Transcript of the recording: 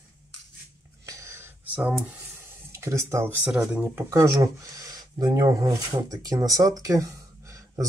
Сам кристал всередині покажу. До нього ось такі насадки.